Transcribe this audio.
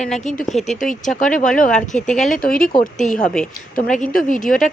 না, কিন্তু খেতে তো ইচ্ছা করে বলো, আর খেতে গেলে তৈরি করতেই হবে। তোমরা কিন্তু ভিডিওটা।